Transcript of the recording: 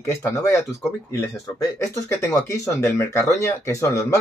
Que esta no vaya a tus cómics y les estropee. Estos que tengo aquí son del Mercarroña, que son los más